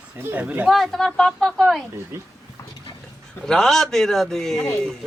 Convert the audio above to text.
কই তোমার পাপ্পা কই? রাধে রাধে।